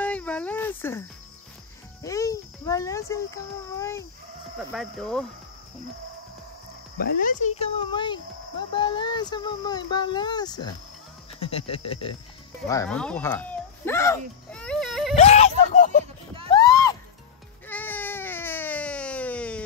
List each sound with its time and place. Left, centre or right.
0.0 s a sound: centre
2.0 s a sound: centre
4.6 s speech: centre
7.0 s speech: left; by 15.1 s centre
15.1 s whimper: centre
16.4 s music: centre
17.6 s baby cry: centre